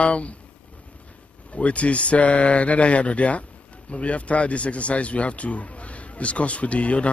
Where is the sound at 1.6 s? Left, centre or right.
Left.